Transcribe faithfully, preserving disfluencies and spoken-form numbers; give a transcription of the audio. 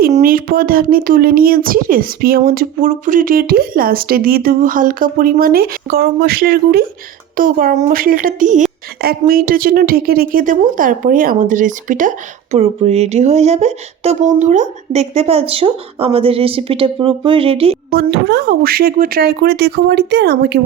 তিন মিনিট পর ঢাকনি তুলে নিয়েছি। রেসিপি আমাদের পুরোপুরি রেডি। লাস্টে দিয়ে দেবো হালকা পরিমাণে গরম মশলার গুঁড়ি। তো গরম মশলাটা দিয়ে এক মিনিটের জন্য ঢেকে রেখে দেবো, তারপরে আমাদের রেসিপিটা পুরোপুরি রেডি হয়ে যাবে। তো বন্ধুরা, দেখতে পাচ্ছ আমাদের রেসিপিটা পুরোপুরি রেডি। বন্ধুরা, অবশ্যই একবার ট্রাই করে দেখো বাড়িতে, আর আমাকে।